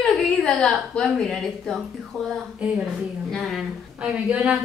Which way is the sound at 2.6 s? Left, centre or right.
Centre.